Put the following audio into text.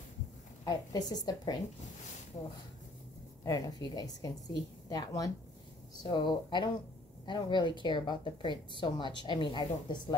This is the print. Oh, I don't know if you guys can see that one. So I don't really care about the print so much. I mean, I don't dislike.